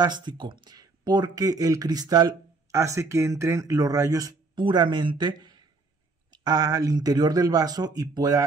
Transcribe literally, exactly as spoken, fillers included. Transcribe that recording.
Plástico, porque el cristal hace que entren los rayos puramente al interior del vaso y pueda.